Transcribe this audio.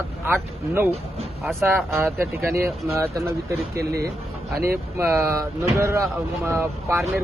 8, 9 असा त्या ठिकाणी त्यांना वितरित केलेली आहे. आणि नगर पारनेर.